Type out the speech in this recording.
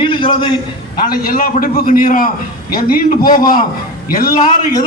நீளுகிறது. நாளைக்கு எல்லா படிப்புக்கும் நீரும் நீண்டு போகும். எல்லாரும்.